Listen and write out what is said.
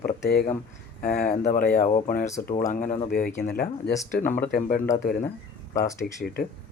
പ്രത്യേകം എന്താ പറയുക, ഓപ്പണേഴ്സ് ടൂൾ അങ്ങനെയൊന്നും ഉപയോഗിക്കുന്നില്ല. ജസ്റ്റ് നമ്മുടെ ടെമ്പറിന്റെ അകത്ത് വരുന്ന പ്ലാസ്റ്റിക് ഷീറ്റ്.